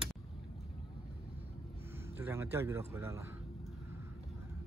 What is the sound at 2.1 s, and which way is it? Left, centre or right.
Speech, centre.